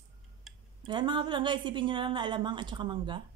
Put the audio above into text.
Ayan mga palangga, isipin nyo na lang na alamang at saka mangga.